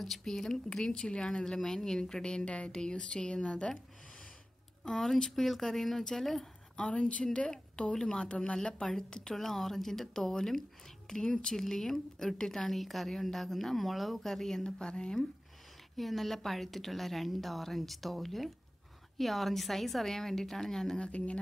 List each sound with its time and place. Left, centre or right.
0.0 s a woman's voice: centre
4.8 s a woman's voice: centre
6.8 s a woman's voice: left
16.0 s a woman's voice: centre